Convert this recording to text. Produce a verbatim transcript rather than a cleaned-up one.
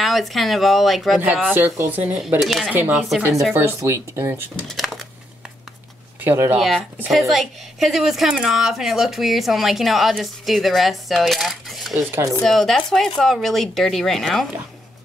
Now it's kind of all like rubbed It had off. Circles in it, but it just came Yeah, and it had these different off within the first week, and then she peeled it off. Yeah, because like, because it was coming off and it looked weird, so I'm like, you know, I'll just do the rest. So yeah. It was kind of weird. So that's why it's all really dirty right now. Yeah.